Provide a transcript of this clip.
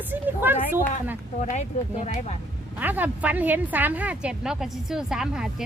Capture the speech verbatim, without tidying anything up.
สิมีความสุขนะ ตัวใดถือตัวใดบัด หากับฝันเห็นสามห้าเจ็ดเนาะก็สิซื้อสามห้าเจ็ด